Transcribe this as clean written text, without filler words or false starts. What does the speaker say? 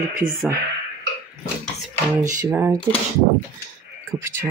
Pizza siparişi verdik. Kapı.